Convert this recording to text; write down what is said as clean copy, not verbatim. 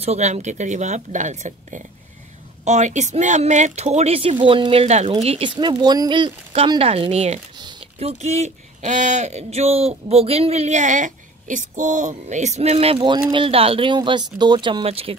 100 ग्राम के करीब आप डाल सकते हैं। और इसमें अब मैं थोड़ी सी बोन मिल डालूंगी। इसमें बोन मिल कम डालनी है क्योंकि जो बोगनविलिया है इसमें मैं बोन मिल डाल रही हूँ बस 2 चम्मच के।